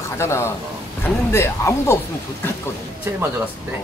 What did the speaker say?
가잖아. 갔는데 아무도 없으면 좆같거든. 제일 먼저 갔을 때.